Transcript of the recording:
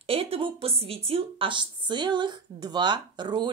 Этому посвятил аж целых два ролика.